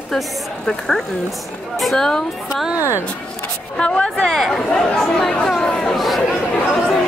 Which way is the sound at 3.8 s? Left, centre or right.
Left.